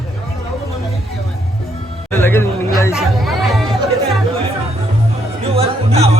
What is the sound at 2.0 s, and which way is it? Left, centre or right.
Music, centre.